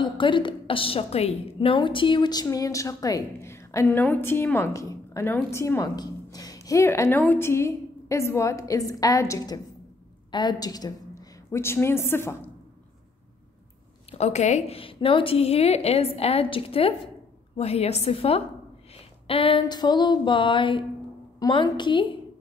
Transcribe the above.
القرد الشقي. Naughty, which means شقي. A naughty monkey. A naughty monkey. Here a naughty is what? Is adjective. Adjective, which means صفة. Okay, naughty here is adjective وهي صفة, and followed by monkey.